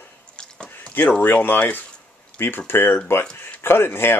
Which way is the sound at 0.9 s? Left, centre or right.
Left.